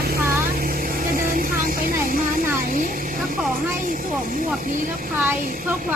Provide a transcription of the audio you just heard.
คะจะเดินทางไปไหนมาไหน ก็ขอให้สวมหมวกนิรภัยเพื่อความ